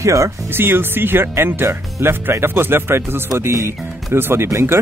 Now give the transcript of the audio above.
Here, you see, you'll see here enter, left, right. Of course, left, right, this is for the blinker.